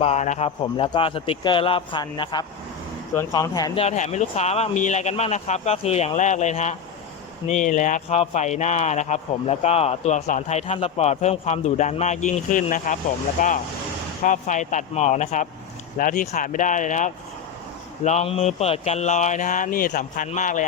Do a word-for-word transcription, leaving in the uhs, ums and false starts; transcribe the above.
บาร์นะครับผมแล้วก็สติกเกอร์รอบคันนะครับ ส่วนของแถมที่เราแถมให้ลูกค้าบ้างมีอะไรกันบ้างนะครับ ก็คืออย่างแรกเลยนะฮะ นี่เลยฮะครอบไฟหน้านะครับผมแล้วก็ตัวอักษรไททันสปอร์ตเพิ่มความดุดันมากยิ่งขึ้นนะครับผมแล้วก็ ครอบไฟตัดหมอกนะครับ แล้วที่ขาดไม่ได้เลยนะครับ รองมือเปิดกันรอยนะฮะนี่สำคัญมากเลย